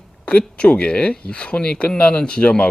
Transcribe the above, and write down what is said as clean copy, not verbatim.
끝쪽에 이 손이 끝나는 지점하고.